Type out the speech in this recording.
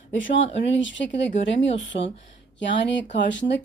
Ve şu an önünü hiçbir şekilde göremiyorsun. Yani karşındaki